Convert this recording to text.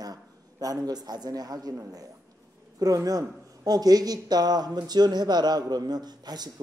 라는 걸 사전에 확인을 해요. 그러면 계획이 있다, 한번 지원해봐라 그러면 다시 그